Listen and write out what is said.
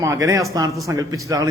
മകനെ ആ സ്ഥാനത്ത് സങ്കല്പിച്ചിട്ടാണ്.